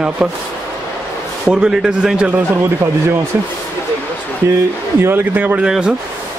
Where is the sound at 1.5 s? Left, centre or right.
Centre.